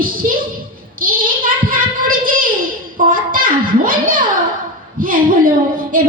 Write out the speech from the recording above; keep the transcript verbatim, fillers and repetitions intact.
কে গো ঠাকুরজি, কথা হলো? হ্যাঁ হলো। এবার।